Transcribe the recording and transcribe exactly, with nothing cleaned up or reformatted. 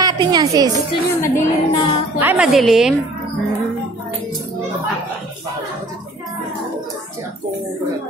Natin yan, sis. Gusto niya madilim na. Ay, madilim. Mm.